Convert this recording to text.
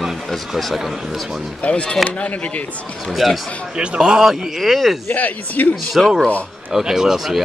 That's a close second in this one. That was 2,900 gates. This one's decent. Here's the Oh, he is! Yeah, he's huge. So raw. Okay, what else do we